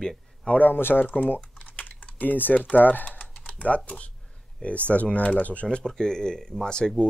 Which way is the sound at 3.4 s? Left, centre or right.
Left.